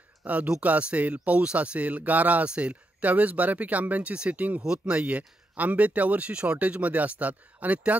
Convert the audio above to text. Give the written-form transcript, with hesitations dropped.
धुका असेल, पाऊस असेल, गारा असेल, त्यावेळेस बऱ्यापैकी आंब्यांची सेटिंग होत नाही आहे. आंबे त्यावर्षी शॉर्टेजमध्ये असतात आणि त्या.